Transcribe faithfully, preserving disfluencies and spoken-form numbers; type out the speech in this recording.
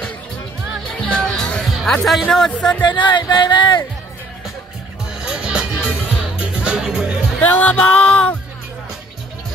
That's how you know it's Sunday night, baby! Billabong!